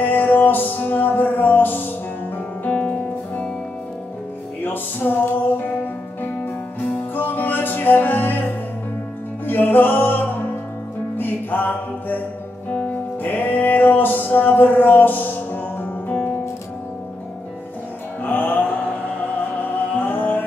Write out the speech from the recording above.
Pero sabroso. Yo soy como el chile verde, llorón, picante, pero sabroso.